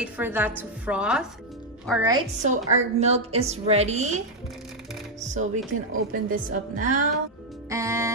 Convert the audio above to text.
Wait for that to froth. All right, so our milk is ready. So we can open this up now. And